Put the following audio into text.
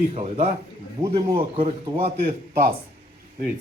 Поїхали, да? Будемо коректувати таз. Дивіться.